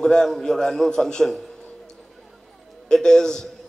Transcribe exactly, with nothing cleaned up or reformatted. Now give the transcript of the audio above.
Program, your annual function, it is.